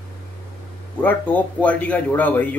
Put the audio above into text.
पूरा top quality का जोड़ा भाई।